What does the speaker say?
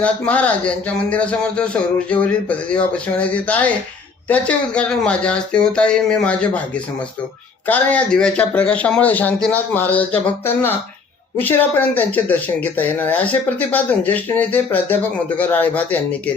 महाराज यांच्या मंदिरासमोर जो सौर ऊर्जेवरील पददिवा बसवण्यात येत आहे, त्याचे उद्घाटन माझ्या हस्ते होत आहे, मी माझे भाग्य समजतो. कारण या दिव्याच्या प्रकाशामुळे शांतीनाथ महाराजांच्या भक्तांना उशिरापर्यंत त्यांचे दर्शन घेता येणार आहे, असे प्रतिपादन ज्येष्ठ नेते प्राध्यापक मधुकर राळेभात यांनी केले.